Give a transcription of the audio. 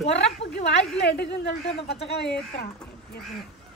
உரப்புக்கு வாய்க்குள்ள எடுக்குன்னு சொல்லிட்டு அந்த பச்சைக்காவை ஏத்துறான். ஏத்துங்க.